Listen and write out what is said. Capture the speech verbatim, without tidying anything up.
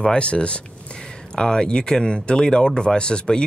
Devices. Uh, you can delete all devices, but you